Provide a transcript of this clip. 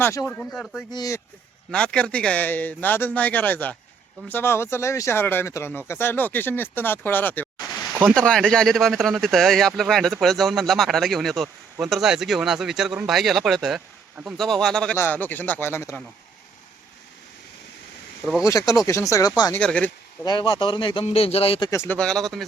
असे हुडकून काढतोय की नाद करते काय, नादच नाही करायचा. तुमचा भाऊचा लय विषय हार्ड आहे मित्रांनो. कसं आहे, लोकेशन नुसतं नाद खोळा राहते. कोणतर रांडाचे आले होते बा मित्रांनो तिथं. हे आपलं रांडाचं पळत जाऊन म्हणला माकडाला घेऊन येतो, कोणतर जायचं घेऊन, असं विचार करून बाहेर गेला पळत आणि तुमचा भाऊ आला बघा लोकेशन दाखवायला मित्रांनो. तर बघू शकता लोकेशन, सगळं पाणी गरगरीत. तर काय वातावरण एकदम डेंजर आहे इथं. कसलं बघायला का तुम्ही.